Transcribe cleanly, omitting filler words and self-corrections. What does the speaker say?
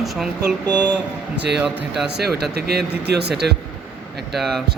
সংকল্প যে অধ্যায়টা আছে ওইটা থেকে দ্বিতীয় সেটের একটা।